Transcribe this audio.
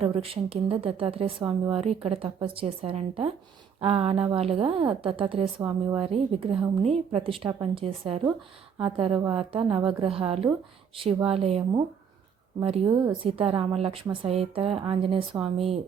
వృక్షం కింద దత్తాత్రేయ స్వామి వారు ఇక్కడ తపస్సు చేశారంట. ఆ ఆనవాలుగా దత్తాత్రేయ స్వామి వారి విగ్రహంని ప్రతిష్టాపన చేశారు. ఆ తర్వాత నవగ్రహాలు, శివాలయము మరియు సీతారామ లక్ష్మణ సహిత ఆంజనేయ స్వామి.